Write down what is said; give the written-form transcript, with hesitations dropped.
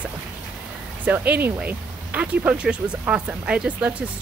So anyway, acupuncturist was awesome. I just loved his